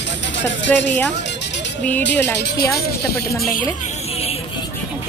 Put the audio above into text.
Subscribe ചെയ്യുക, video like ചെയ്യുക ഇഷ്ടപ്പെട്ടുന്നുണ്ടെങ്കിൽ. Okay.